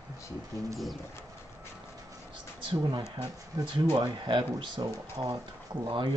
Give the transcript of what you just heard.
She can get it. The two I had were so odd.